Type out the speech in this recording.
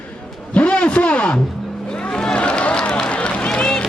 Героям слава!